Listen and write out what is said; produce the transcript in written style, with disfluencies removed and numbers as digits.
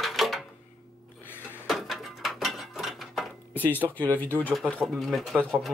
C'est histoire que la vidéo dure pas trop, mette pas trop.